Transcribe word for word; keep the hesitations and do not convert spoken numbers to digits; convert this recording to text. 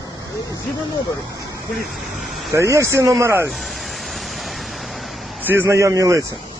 Згідно номеру поліції. Та є всі номера. Всі знайомі лиця.